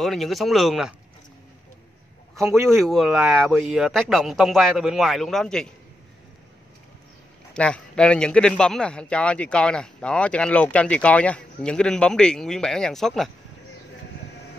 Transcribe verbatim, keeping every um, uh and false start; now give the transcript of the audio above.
Là những cái sóng lường nè, không có dấu hiệu là bị tác động tông va từ bên ngoài luôn đó anh chị. Nè, đây là những cái đinh bấm nè, anh cho anh chị coi nè. Đó, cho anh lột cho anh chị coi nha. Những cái đinh bấm điện nguyên bản nhà sản xuất nè.